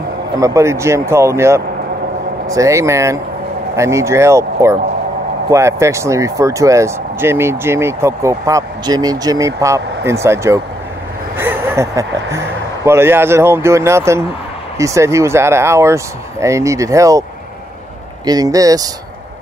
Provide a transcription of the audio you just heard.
And my buddy Jim called me up, said, hey man, I need your help, or who I affectionately refer to as Jimmy, Jimmy, Coco Pop, Jimmy, Jimmy Pop, inside joke. But yeah, I was at home doing nothing. He said he was out of hours and he needed help getting this.